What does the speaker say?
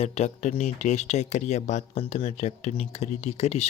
ટ્રેક્ટરની test drive કર્યા બાદ પણ તમે ટ્રેક્ટરની ખરીદી કરી.